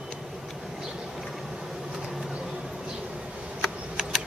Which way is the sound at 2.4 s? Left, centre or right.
Centre.